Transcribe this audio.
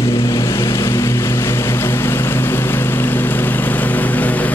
(no speech)